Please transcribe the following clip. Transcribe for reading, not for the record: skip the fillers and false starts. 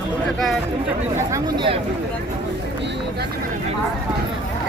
तुमच्या टीमला सांगून द्या की.